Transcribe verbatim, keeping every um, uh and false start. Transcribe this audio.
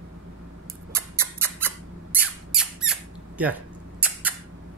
Gel.